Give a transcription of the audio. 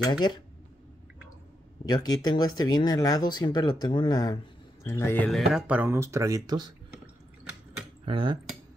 Jäger. Yo aquí tengo este bien helado, siempre lo tengo en la hielera para unos traguitos, ¿verdad?